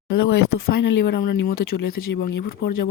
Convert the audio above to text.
Hello guys, তো finally এবার আমরা নিমোতে চলে এসেছি এবং এরপর যাব।